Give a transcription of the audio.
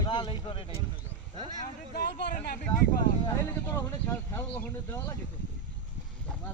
জাল এই করে নাই। জাল পারে না, আপনি কি করেন? তাহলে কি তোর ওখানে খেয়াল ওখানে দেওয়া লাগে তো?